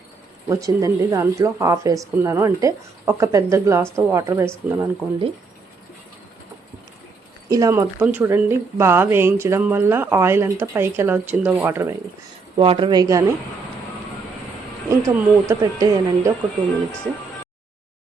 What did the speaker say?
వచ్చిందండి. దాంట్లో హాఫ్ వేసుకున్నాను, అంటే ఒక పెద్ద గ్లాస్తో వాటర్ వేసుకున్నాను అనుకోండి. ఇలా మొత్తం చూడండి, బాగా వేయించడం వల్ల ఆయిల్ అంతా పైకి ఎలా వచ్చిందో వాటర్ వేయగానే. ఇంకా మూత పెట్టేయాలండి ఒక 2 మినిట్స్.